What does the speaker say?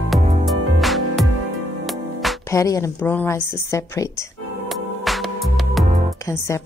Paddy and brown rice separate. Can separate.